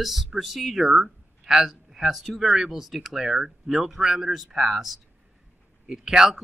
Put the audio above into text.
This procedure has two variables declared, no parameters passed. It